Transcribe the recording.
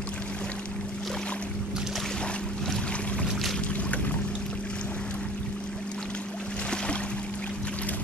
(no speech)